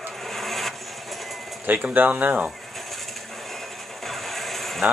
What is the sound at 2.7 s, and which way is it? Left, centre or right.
Vehicle, centre.